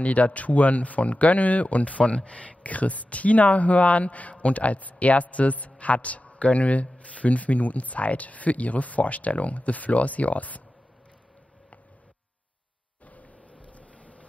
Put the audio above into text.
Kandidaturen von Gönül und von Christina hören. Und als erstes hat Gönül 5 Minuten Zeit für ihre Vorstellung. The floor is yours.